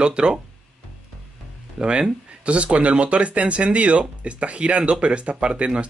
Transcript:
Otro. ¿Lo ven? Entonces cuando el motor está encendido, está girando, pero esta parte no